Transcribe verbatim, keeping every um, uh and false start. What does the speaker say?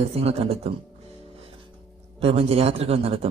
രഹസ്യങ്ങൾ കണ്ടെത്തും, പ്രപഞ്ചയാത്രകൾ നടത്തും.